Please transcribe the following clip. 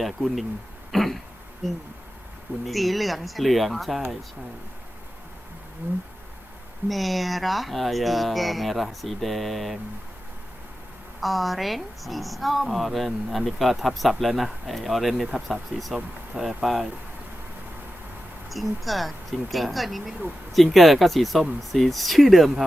Kuning อืม Kuning สีเหลืองใช่ไหม เหลือง คะ ใช่ใช่ Merah อ่า สีแดง Merah สีแดง Orange สีส้ม Orange อันนี้ก็ทับศัพท์แล้วนะไอ orange นี่ทับศัพท์สีส้มถ้าป้าย Jingga Jingga Jingga นี้ไม่รู้ Jingga ก็สีส้ม สีชื่อเดิมเขา